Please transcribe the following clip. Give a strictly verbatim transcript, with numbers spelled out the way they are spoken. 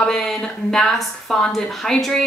Robin Mask Fondant Hydrate.